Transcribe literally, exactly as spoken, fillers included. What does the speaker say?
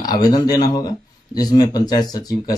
आवेदन देना होगा, जिसमें पंचायत सचिव का।